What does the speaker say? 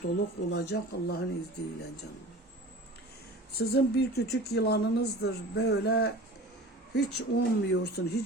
Mutluluk olacak Allah'ın izniyle canım. Sizin bir küçük yılanınızdır. Böyle hiç ummuyorsun, hiç.